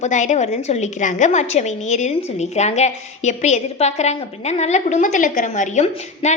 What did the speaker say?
30,000 வருதுன்னு சொல்லிக்கிறாங்க. மற்றவை நேரில்னு சொல்லிக்கிறாங்க. எப்படி எதிர்பார்க்குறாங்க அப்படின்னா நல்ல குடும்பத்தில் இருக்கிற மாதிரியும்.